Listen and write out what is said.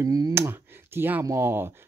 Ti amo.